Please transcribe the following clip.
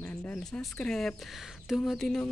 Dan subscribe. Tunggu.